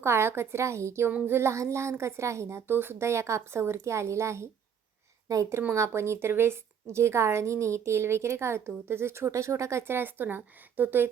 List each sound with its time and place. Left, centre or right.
0.0 s a woman's voice: right